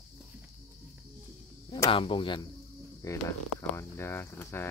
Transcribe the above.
Ya, rampung kan. Oke lah kawan, udah selesai.